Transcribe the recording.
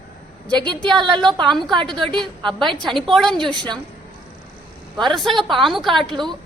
జగిత్యాలలో పాము కాటుతోటి అబ్బాయి చనిపోవడం చూసినాం. వరుసగా పాము కాట్లు.